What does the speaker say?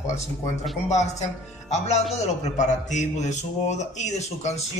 Cual se encuentra con Bastian hablando de los preparativos de su boda y de su canción.